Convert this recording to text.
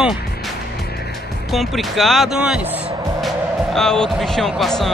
Complicado, mas... Ah, outro bichão passando.